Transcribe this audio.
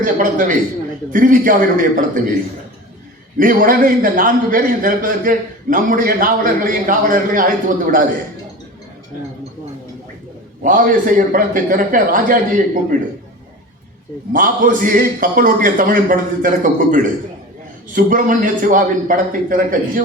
படத்தை வை, திருவிக்காவினுடைய படத்தை வை. நீ உடனே இந்த 4 பேரையும் திறப்பதற்கு நம்முடைய நாவலர்களையும் காவலர்களையும் அழைத்து வந்து விடாதே. வாவேசையர் படத்தை திறக்க ராஜாஜியை கூப்பிடு. மாபோசியை கப்பலோட்டிய தமிழின் படத்தை திறக்க கூப்பிடு. சுப்பிரமணிய சிவாவின் படத்தை திறக்க ஜி.